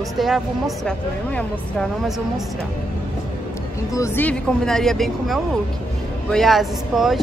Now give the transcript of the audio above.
Gostei, ah, vou mostrar também. Eu não ia mostrar não, mas vou mostrar. Inclusive, combinaria bem com o meu look. Goyazes, pode